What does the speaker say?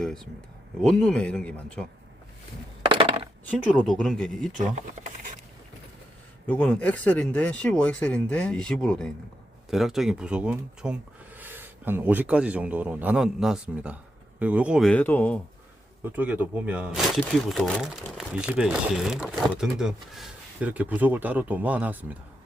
되어 있습니다. 원룸에 이런 게 많죠. 신주로도 그런 게 있죠. 요거는 엑셀인데 15엑셀인데 20으로 되어 있는 거. 대략적인 부속은 총 한 50가지 정도로 나눠 놨습니다. 그리고 요거 외에도 이쪽에도 보면 GP 부속 20에 20 뭐 등등 이렇게 부속을 따로 또 모아 놨습니다.